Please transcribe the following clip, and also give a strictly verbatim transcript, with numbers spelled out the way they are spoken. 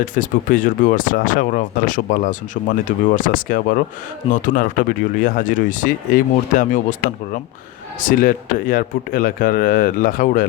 Facebook পেজের ভিউয়ার্সরা, আশা করি আপনারা সব ভালো আছেন। সম্মানিত ভিউয়ার্স, আজকে আবারও নতুন আর একটা ভিডিও লিয়ে হাজির হয়েছি। এই মুহূর্তে আমি অবস্থান করলাম সিলেট এয়ারপোর্ট এলাকার লাখাউড়া।